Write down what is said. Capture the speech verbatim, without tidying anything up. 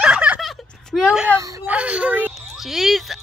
We only have one ring. She's